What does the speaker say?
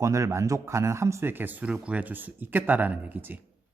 만족하는 함수의 개수를 구해줄 수 있겠다라는 얘기지.